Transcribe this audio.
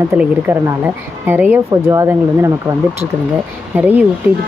இருக்கிறனால நிறைய ஜாதகங்கள் வந்து நமக்கு வந்துட்டுருக்குதுங்க. நிறைய யூடியூப்.